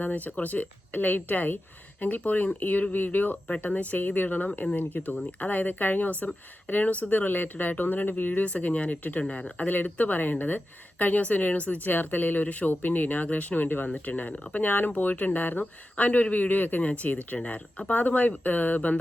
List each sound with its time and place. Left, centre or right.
0.0 s speech: left
8.4 s speech: left
11.9 s speech: left